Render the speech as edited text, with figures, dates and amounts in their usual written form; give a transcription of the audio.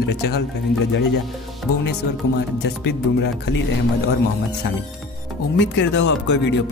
चहल, रविंद्र जडेजा, भुवनेश्वर कुमार, जसप्रीत बुमराह, खलील अहमद और मोहम्मद शमी। उम्मीद करता हूँ आपको वीडियो।